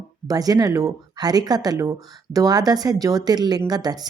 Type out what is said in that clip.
భజనలు, హరికథలు, ద్వాదశ జ్యోతిర్లింగ దర్శనం.